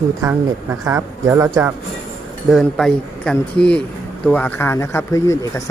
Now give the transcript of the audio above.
ดูทางเน็ตนะครับ เดี๋ยวเราจะ เดินไปกันที่ตัวอาคารนะครับ เพื่อยื่นเอกสาร